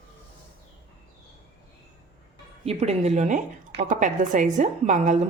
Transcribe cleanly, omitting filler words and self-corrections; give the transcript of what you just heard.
ఇప్పుడు ఇందులోనే ఒక పెద్ద సైజు బంగాళదుంప.